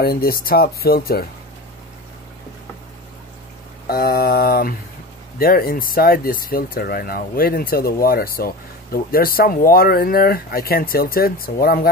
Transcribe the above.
In this top filter. They're inside this filter right now. Wait until the water. So there's some water in there. I can't tilt it. So what I'm